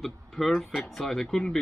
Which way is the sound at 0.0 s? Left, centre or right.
Centre.